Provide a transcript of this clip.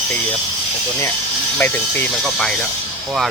ปีครับแต่ตัวเนี้ยไม่ถึงปีมันก็ไปแล้ว เพราะว่า